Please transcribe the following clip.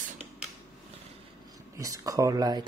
It's called light.